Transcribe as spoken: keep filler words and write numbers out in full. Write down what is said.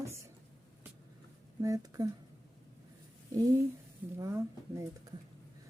Раз нитка і два нитка.